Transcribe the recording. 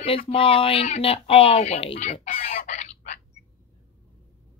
Is mine always.